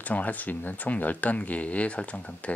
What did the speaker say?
설정을 할 수 있는 총 10단계의 설정 상태.